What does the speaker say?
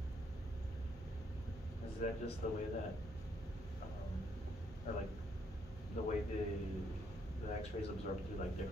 Is that just the way that, or like the way the X-rays absorb through like different